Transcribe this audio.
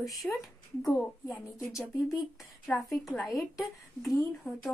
Should go, यानी कि जब भी traffic light green हो तो।